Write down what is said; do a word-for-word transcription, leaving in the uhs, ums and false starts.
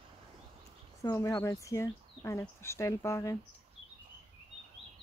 So, wir haben jetzt hier eine verstellbare.